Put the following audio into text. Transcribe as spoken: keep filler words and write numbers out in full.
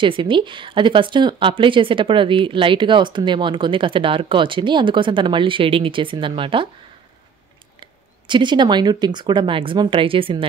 చేసింది. అది first apply చేసేటప్పుడు అది లైట్గా వస్తుందేమో అనుకుంది, కాస్త డార్క్గా వచ్చింది. అందుకోసం తను మళ్ళీ షేడింగ్ ఇచ్చేసింది అనమాట. చిన్న చిన్న మైన్యూట్ థింగ్స్ కూడా మ్యాక్సిమం ట్రై చేసింది.